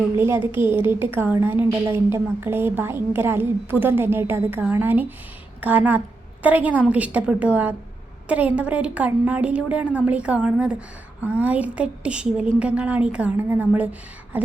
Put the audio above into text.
ഉള്ളിൽ അത് കയറിയിട്ട് കാണാനുണ്ടല്ലോ എന്റെ മക്കളെ, ഭയങ്കര അത്ഭുതം തന്നെ കേട്ടോ അത് കാണാൻ. കാരണം അത്രയ്ക്ക് നമുക്കിഷ്ടപ്പെട്ടു. അത്ര എന്താ പറയുക, ഒരു കണ്ണാടിയിലൂടെയാണ് നമ്മൾ ഈ കാണുന്നത്. 1008 ശിവലിംഗങ്ങളാണ് ഈ കാണുന്നത് നമ്മൾ. അത്.